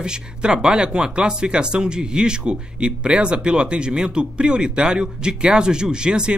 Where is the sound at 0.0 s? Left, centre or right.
Right.